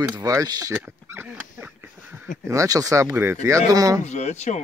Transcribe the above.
Вообще. И начался апгрейд. Я думаю... О чем?